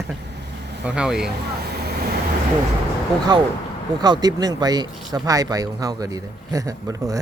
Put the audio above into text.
ของเฮาเอง ผู้เข้าติ๊บนึงไปสะพายไปของเฮาก็ดีนะ บ่ต้อง